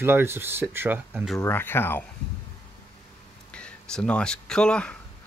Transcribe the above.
Loads of Citra and Rakau. It's a nice colour.